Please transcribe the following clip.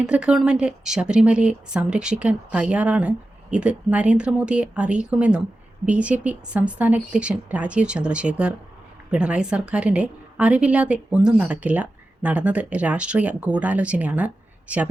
കേന്ദ്ര ഗവൺമെന്റ് ശബരിമലയെ സംരക്ഷിക്കാൻ തയ്യാറാണ്. ഇത് നരേന്ദ്രമോദിയെ അറിയിക്കുമെന്നും ബിജെപി സംസ്ഥാന അധ്യക്ഷൻ രാജീവ് ചന്ദ്രശേഖർ. പിണറായി സർക്കാരിന്റെ അറിവില്ലാതെ ഒന്നും നടക്കില്ല. നടന്നത് രാഷ്ട്രീയ ഗൂഢാലോചനയാണ്.